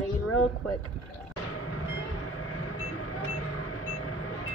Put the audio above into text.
Real quick.